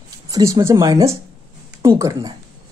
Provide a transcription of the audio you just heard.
फिर इसमें से -2 करना है।